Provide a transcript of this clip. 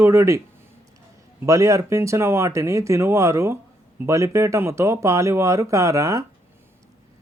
చూడుడి, బలి అర్పించిన వాటిని తినువారు బలిపీఠముతో పాలివారు కారా?